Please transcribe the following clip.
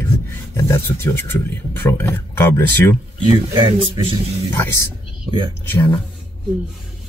And that's with yours truly, Pro Air. God bless you. You and especially you. Peace. Yeah. Gianna.